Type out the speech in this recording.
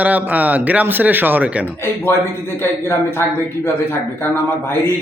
তারা গ্রাম ছেড়ে শহরে কেন? এই ভয়ভীতি থেকে গ্রামে থাকবে কিভাবে থাকবে, কারণ আমার বাইরেই।